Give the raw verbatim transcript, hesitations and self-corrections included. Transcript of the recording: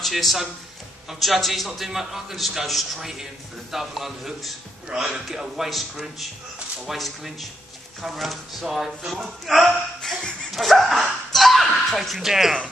Here, so I'm judging, he's not doing much. I can just go straight in for the double underhooks. Right. Get a waist clinch, a waist clinch, come round to the side. Take him down.